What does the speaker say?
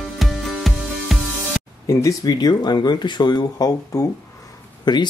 In this video, I'm going to show you how to